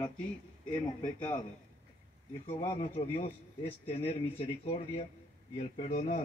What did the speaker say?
Ti hemos pecado. De Jehová nuestro Dios es tener misericordia y el perdonar.